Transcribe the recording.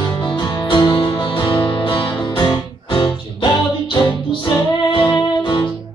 C'è ta vecchia.